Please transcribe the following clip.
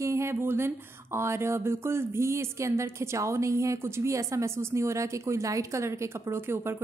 हैं वूलन और बिल्कुल भी इसके अंदर खिंचाव नहीं है, कुछ भी ऐसा महसूस नहीं हो रहा कि कोई लाइट कलर के कपड़ों के ऊपर।